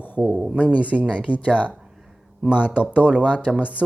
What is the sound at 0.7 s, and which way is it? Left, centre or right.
Speech, right.